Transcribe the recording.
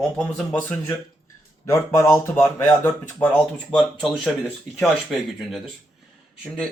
Pompamızın basıncı 4 bar 6 bar veya 4,5 bar 6,5 bar çalışabilir. 2 HP gücündedir. Şimdi